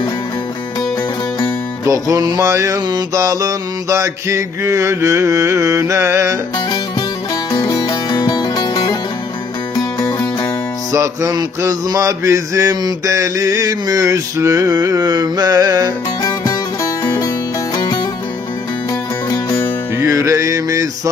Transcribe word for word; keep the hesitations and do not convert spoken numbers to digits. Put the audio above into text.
Dokunmayın dalındaki gülüne. Sakın kızma bizim deli Müslüme. Yüreğimi